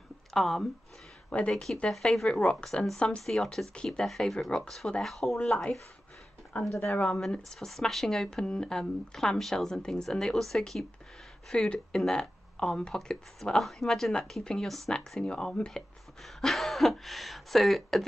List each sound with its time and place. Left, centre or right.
0.3 s speech: centre
3.3 s speech: centre
4.0 s speech: centre
6.5 s speech: left
7.1 s speech: centre